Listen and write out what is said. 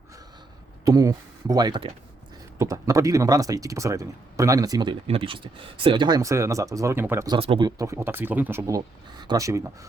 Тому буває і таке. Тобто на пробілі мембрана стоїть тільки посередині, принаймні на цій моделі і на більшості. Все, одягаємо все назад, в зворотньому порядку. Зараз спробую трохи отак світло вимкну, щоб було краще видно.